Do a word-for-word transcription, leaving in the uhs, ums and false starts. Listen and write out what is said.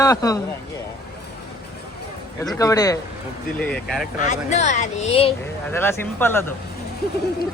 ಹೆದರ್ಕೋಬೇಡಿ. Character. ಅದೆಲ್ಲ simple ಅದು.